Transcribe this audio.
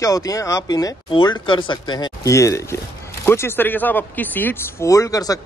क्या होती हैं, आप इन्हें फोल्ड कर सकते हैं। ये देखिए कुछ इस तरीके से आप आपकी सीट्स फोल्ड कर सकते।